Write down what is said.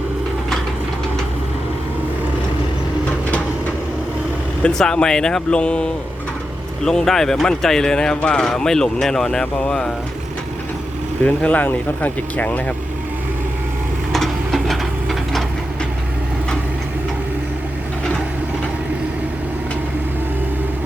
เป็นสระใหม่นะครับ ลงได้แบบมั่นใจเลยนะครับ ว่าไม่หล่มแน่นอนนะครับ เพราะว่า พื้นข้างล่างนี้ค่อนข้างจะแข็งนะครับ